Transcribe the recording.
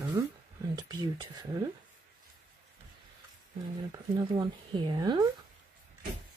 And beautiful. I'm going to put another one here.